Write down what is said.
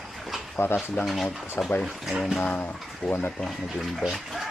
Para silang magkasabay ngayon na buwan na to, November.